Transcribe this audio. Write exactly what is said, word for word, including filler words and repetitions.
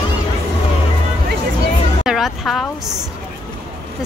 The Rathaus. The